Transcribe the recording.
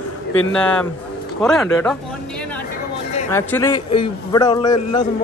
പിന്നെ കുറേ ഉണ്ട് കേട്ടോ. ആക്ച്വലി ഇവിടെ ഉള്ള എല്ലാ സംഭവം.